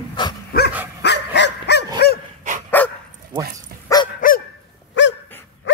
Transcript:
What?